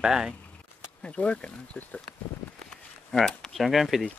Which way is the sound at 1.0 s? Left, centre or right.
Left.